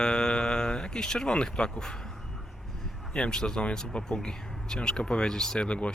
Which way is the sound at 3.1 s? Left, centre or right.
Left.